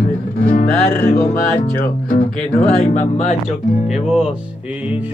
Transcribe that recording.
Largo macho, que no hay más macho que vos y yo.